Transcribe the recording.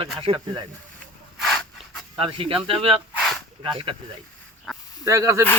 ঘাস কাটতে যাই না, তার সেখান থেকে আমি আর ঘাস কাটতে যাই। দেখা গেছে।